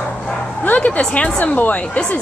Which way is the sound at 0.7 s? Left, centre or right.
Left.